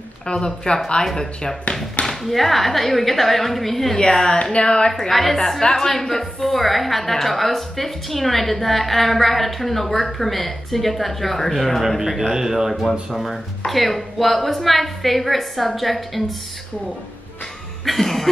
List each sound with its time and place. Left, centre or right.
0.3 s speech: left
1.1 s cough: centre
2.2 s a woman's voice: centre
4.4 s speech: left
5.1 s a woman's voice: centre
5.6 s speech: left
5.9 s a woman's voice: centre
12.2 s speech: centre
13.1 s a woman's voice: centre
17.8 s cough: centre